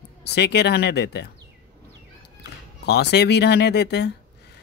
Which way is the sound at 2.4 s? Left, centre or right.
Left.